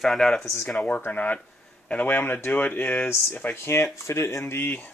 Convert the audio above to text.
Found out if this is going to work or not. And the way I'm going to do it is, if I can't fit it in the